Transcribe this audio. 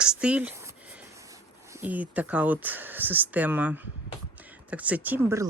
Текстиль і така от система. Так, це Timberland.